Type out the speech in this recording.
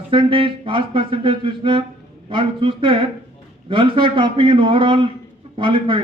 Percentage, pass percentage చూసినా వాళ్ళు చూస్తే girls are topping in overall qualified.